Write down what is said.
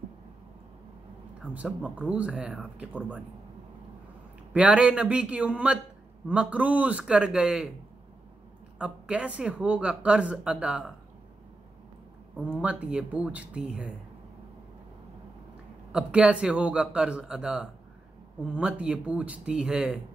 हम सब मकरूज़ हैं आपकी कुर्बानी। प्यारे नबी की उम्मत मकरूज़ कर गए, अब कैसे होगा कर्ज अदा, उम्मत ये पूछती है। अब कैसे होगा कर्ज अदा, उम्मत ये पूछती है।